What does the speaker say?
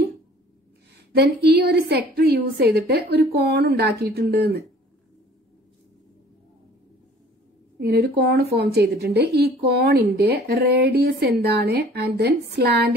Then ഈ ഒരു sector use ചെയ്തിട്ട് ഒരു കോൺ ഉണ്ടാക്കിയിട്ടുണ്ട് എന്ന്, ഇങ്ങനെ ഒരു കോൺ ഫോം ചെയ്തിട്ടുണ്ട്. ഈ കോണിന്റെ റേഡിയസ് എന്താണ് and then slant.